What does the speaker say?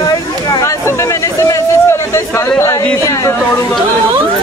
आज सुबह मैंने इसे मैसेज करा था, इसका रिप्लाई नहीं आया।